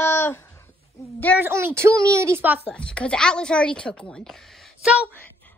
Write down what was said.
There's only 2 immunity spots left because Atlas already took one. So,